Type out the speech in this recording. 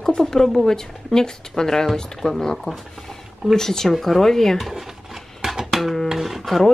Попробовать. Мне, кстати, понравилось такое молоко. Лучше, чем коровье.